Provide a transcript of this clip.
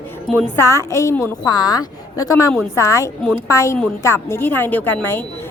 หมุนซ้ายไอ้หมุนขวา แล้วก็มาหมุนซ้าย หมุนไปหมุนกลับในทิศทางเดียวกันไหม